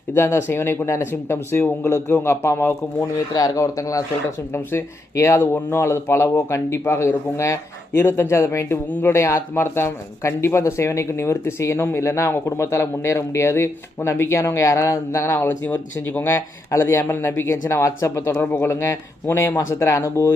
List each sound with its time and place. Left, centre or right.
0.1 s speech: left
3.3 s speech: left
4.5 s speech: left